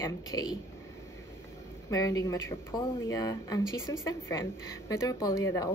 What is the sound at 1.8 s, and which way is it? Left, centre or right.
Speech, centre.